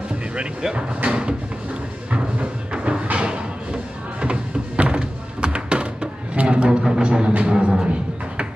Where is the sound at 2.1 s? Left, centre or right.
Right.